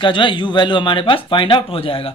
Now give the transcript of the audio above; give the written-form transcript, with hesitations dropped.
का जो है you value हमारे पास फाइंड आउट हो जाएगा।